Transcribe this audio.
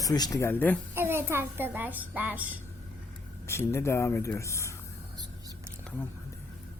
Su içti geldi. Evet arkadaşlar. Şimdi devam ediyoruz. Tamam hadi.